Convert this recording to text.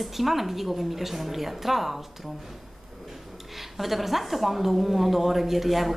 Settimana vi dico che mi piace da morire. Tra l'altro, avete presente quando un odore vi rievoca?